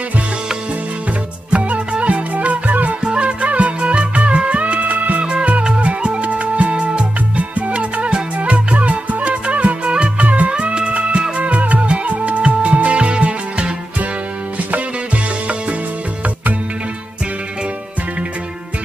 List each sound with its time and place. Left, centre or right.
1.5 s music: right
3.0 s music: right
5.2 s music: right
10.5 s music: right